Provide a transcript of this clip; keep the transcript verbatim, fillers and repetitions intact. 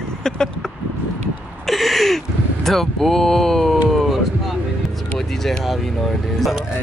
The boy. It's your boy D J Javi, you know what it is.